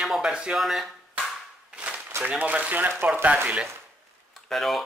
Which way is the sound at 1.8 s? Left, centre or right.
Right.